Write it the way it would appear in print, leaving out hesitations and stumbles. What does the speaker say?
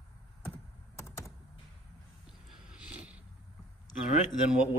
All right, then what